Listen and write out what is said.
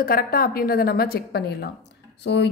கரெக்டாக அப்படின்றத நம்ம செக் பண்ணிடலாம். ஸோ.